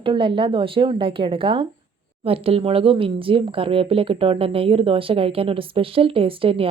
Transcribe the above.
മറ്റുള്ള എല്ലാ ദോശയും ഉണ്ടാക്കിയെടുക്കാം. വറ്റൽമുളകും ഇഞ്ചിയും കറിവേപ്പിലൊക്കെ ഇട്ടുകൊണ്ട് തന്നെ ഈ ഒരു ദോശ കഴിക്കാൻ ഒരു സ്പെഷ്യൽ ടേസ്റ്റ് തന്നെയാണ്.